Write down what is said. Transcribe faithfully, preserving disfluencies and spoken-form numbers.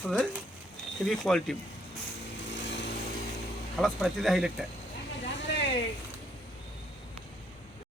Heavy quality colours ప్రతిదీ highlight.